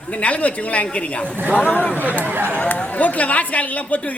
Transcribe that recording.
இந்த நிலங்கு வச்சுங்களா எங்கிறீங்க? வீட்டுல வாசக்காலுக்கெல்லாம் போட்டு.